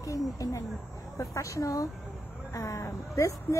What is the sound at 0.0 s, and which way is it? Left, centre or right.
A woman's voice, left.